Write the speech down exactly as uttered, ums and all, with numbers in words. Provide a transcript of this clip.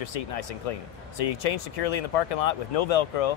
Your seat nice and clean. So you change securely in the parking lot with no Velcro.